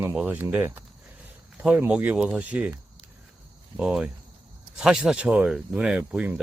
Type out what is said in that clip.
버섯인데 털목이버섯이 뭐 사시사철 눈에 보입니다.